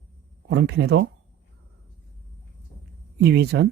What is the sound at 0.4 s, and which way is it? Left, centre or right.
Speech, right.